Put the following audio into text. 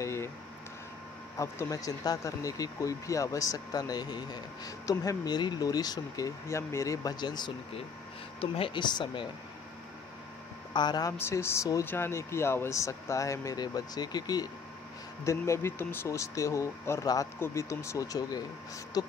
ये। अब तुम्हें चिंता करने की कोई भी आवश्यकता नहीं है। तुम्हें मेरी लोरी सुन के या मेरे भजन सुन के तुम्हें इस समय आराम से सो जाने की आवश्यकता है मेरे बच्चे, क्योंकि दिन में भी तुम सोचते हो और रात को भी तुम सोचोगे तो।